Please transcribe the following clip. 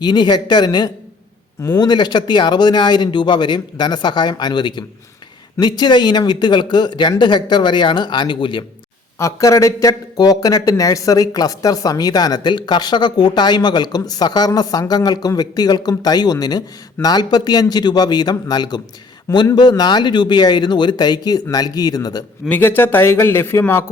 ഇനി ഹെക്ടറിന് 3,60,000 രൂപ വരെയും ധനസഹായം അനുവദിക്കും. നിശ്ചിത ഇനം വിത്തുകൾക്ക് 2 ഹെക്ടർ വരെയാണ് ആനുകൂല്യം. Accredited coconut nursery cluster സംവിധാനത്തിൽ കർഷക കൂട്ടായ്മകൾക്കും സഹകരണ സംഘങ്ങൾക്കും വ്യക്തികൾക്കും തൈ ഒന്നിന് 45 രൂപ വീതം നൽകും. മുൻപ് 4 രൂപയായിരുന്നു ഒരു തൈക്ക് നൽകിയിരുന്നത്. മികച്ച തൈകൾ ലഭ്യമാക്കുക.